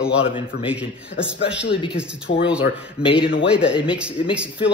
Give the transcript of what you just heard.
A lot of information, especially because tutorials are made in a way that it makes it feel